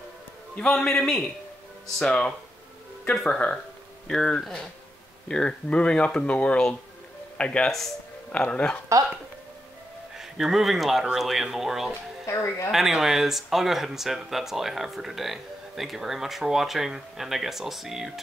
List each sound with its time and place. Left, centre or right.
0.6 s a man's voice: centre
4.1 s a man's voice: centre
10.1 s speech: centre
12.3 s speech: left
12.7 s speech: centre